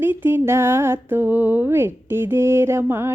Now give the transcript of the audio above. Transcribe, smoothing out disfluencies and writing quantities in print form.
నాతో వెట్టిదేర.